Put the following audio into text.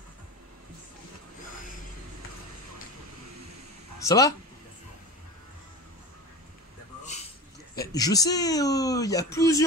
Ça va? Je sais, il y a plusieurs.